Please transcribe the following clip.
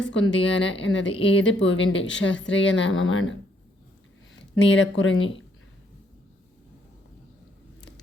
കുന്തിയാന എന്നത് ഏത് പൂവിന്റെ ശാസ്ത്രീയ നാമമാണ്? നീലക്കുറിഞ്ഞി.